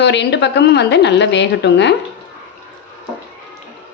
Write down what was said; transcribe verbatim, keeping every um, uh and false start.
So ரெண்டு பக்கமும் வந்து நல்லா வேகட்டுங்க.